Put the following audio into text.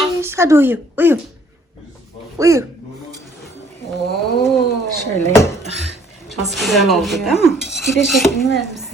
Hadi uyu, uyu. Uyu. Oo. Şöyle yaptık. Çok güzel oldu, değil mi? Bir de şeklini vermişsin.